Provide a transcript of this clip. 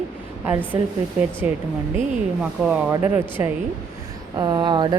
అరిసెలు ప్రిపేర్ చేయటం అండి. ఇవి మాకు ఆర్డర్ వచ్చాయి. ఆర్డర్.